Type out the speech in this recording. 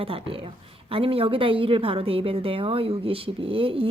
답이에요. 아니면 여기다 2를 바로 대입해도 돼요. 6, 2, 12.